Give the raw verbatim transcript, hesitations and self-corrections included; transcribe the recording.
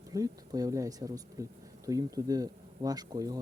Появляється розплід, то їм туди важко його.